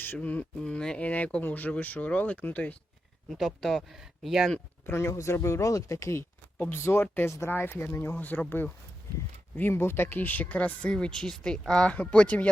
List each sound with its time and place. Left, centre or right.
0.2 s speech: left
0.6 s speech: centre
3.2 s speech: centre
3.9 s speech: centre
4.9 s speech: left
6.6 s speech: left
7.5 s speech: left
8.1 s speech: left